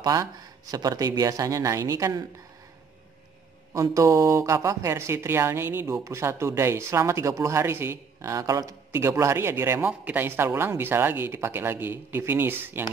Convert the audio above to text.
Apa seperti biasanya. Nah, ini kan untuk apa versi trialnya ini 21 day selama 30 hari sih. Nah, kalau 30 hari ya di remove, kita install ulang bisa lagi dipakai lagi, di finish yang.